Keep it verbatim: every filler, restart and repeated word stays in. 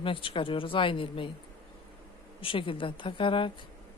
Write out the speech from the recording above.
İlmek çıkarıyoruz aynı ilmeği. Bu şekilde takarak.